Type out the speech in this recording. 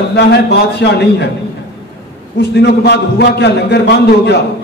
अल्लाह है, बादशाह नहीं है। कुछ दिनों के बाद हुआ क्या, लंगर बंद हो गया।